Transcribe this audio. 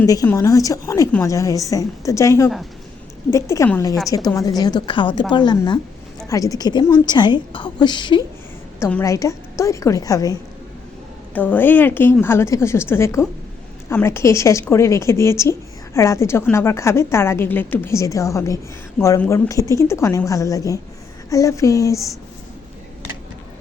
দেখে মনে হচ্ছে অনেক মজা হয়েছে। তো যাই হোক, দেখতে কেমন লেগেছে তোমাদের যেহেতু খাওয়াতে পারলাম না, আর যদি খেতে মন চায় অবশ্যই তোমরা এটা তৈরি করে খাবে। তো এই আর কি, ভালো থেকো, সুস্থ থেকো। আমরা খেয়ে শেষ করে রেখে দিয়েছি, রাতে যখন আবার খাবে তার আগে এগুলো একটু ভেজে দেওয়া হবে। গরম গরম খেতে কিন্তু অনেক ভালো লাগে। আল্লাহ হাফিজ।